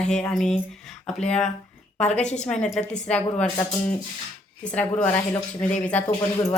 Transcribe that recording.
आहे आणि आपल्या मार्गशीर्ष महिन्यातला तिसऱ्या गुरुवारचा पण तिसरा गुरुवार आहे लक्ष्मी देवीचा, तो पण गुरुवार.